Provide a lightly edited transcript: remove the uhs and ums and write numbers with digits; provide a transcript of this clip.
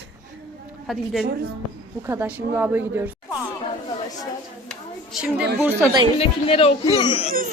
Hadi gidelim. Bu kadar. Şimdi lavaboya gidiyoruz. Arkadaşlar. Şimdi Bursa'dayız. Üstündekileri okuyun.